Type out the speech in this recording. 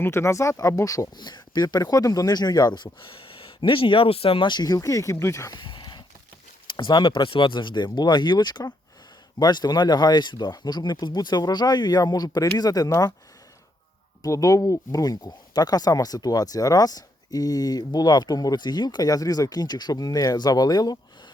Назад або що. Переходимо до нижнього ярусу. Нижній ярус — це наші гілки, які будуть з нами працювати завжди. Була гілочка, бачите, вона лягає сюди. Ну, щоб не позбутися врожаю, я можу перерізати на плодову бруньку. Така сама ситуація. Раз. І була в тому році гілка, я зрізав кінчик, щоб не завалило.